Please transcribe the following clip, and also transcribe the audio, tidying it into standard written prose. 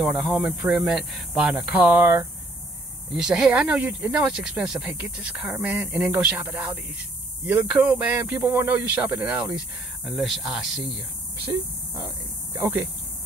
Doing a home improvement, buying a car. And you say, hey, I know you know it's expensive. Hey, get this car, man, and then go shop at Aldi's. You look cool, man. People won't know you're shopping at Aldi's unless I see you. See? Okay.